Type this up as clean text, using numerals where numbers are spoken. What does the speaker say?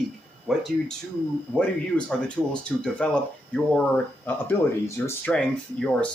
What do you use are the tools to develop your abilities, your strength, your